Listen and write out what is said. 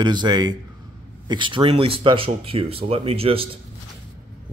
It is a extremely special cue. So let me just